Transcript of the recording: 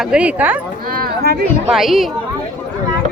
आगळी का बाई?